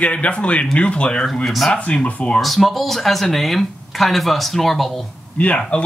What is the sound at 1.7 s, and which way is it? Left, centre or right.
Speech, left.